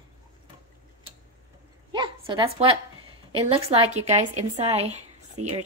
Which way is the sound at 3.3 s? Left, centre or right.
Centre.